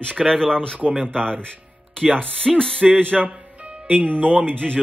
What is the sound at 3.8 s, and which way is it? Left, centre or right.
Speech, right.